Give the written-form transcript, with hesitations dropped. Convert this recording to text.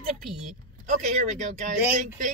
Pee. Okay, here we go, guys. Thank.